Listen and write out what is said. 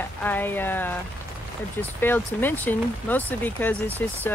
I have just failed to mention, mostly because it's just